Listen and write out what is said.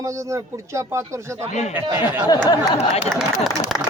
पुढच्या 5 वर्षात आपण.